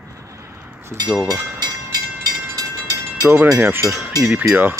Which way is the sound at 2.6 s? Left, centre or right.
Right.